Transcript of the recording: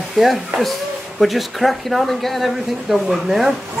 Yeah, we're just cracking on and getting everything done with now.